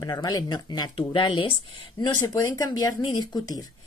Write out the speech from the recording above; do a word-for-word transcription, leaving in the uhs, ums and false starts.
Normales no, naturales, no se pueden cambiar ni discutir.